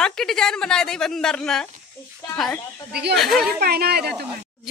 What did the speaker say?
आँख की डिजाइन बनाए दे बंदर ना। देखिए पहना है तुम्हें।